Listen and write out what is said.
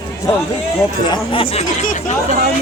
เจ้าคือกบเนี่ย